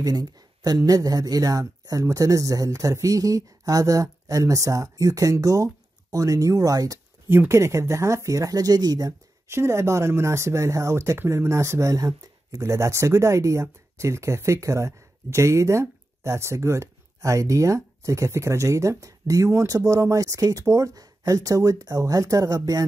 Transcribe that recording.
evening. فلنذهب إلى المتنزه الترفيهي هذا المساء. You can go on a new ride. يمكنك الذهاب في رحلة جديدة. شنو العبارة المناسبة لها أو التكملة المناسبة لها؟ يقول له that's a good idea، تلك فكرة جيدة. That's a good idea، تلك فكرة جيدة. Do you want to borrow my skateboard؟ هل تود أو هل ترغب بأن